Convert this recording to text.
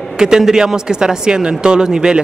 ¿Qué tendríamos que estar haciendo en todos los niveles?